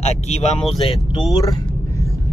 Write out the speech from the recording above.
Aquí vamos de tour.